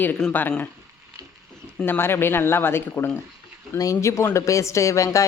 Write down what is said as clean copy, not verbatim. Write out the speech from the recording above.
இருக்குன்னு பாருங்கள். இந்த மாதிரி அப்படியே நல்லா வதக்கி கொடுங்க. இந்த இஞ்சி பூண்டு பேஸ்ட்டு, வெங்காயம்.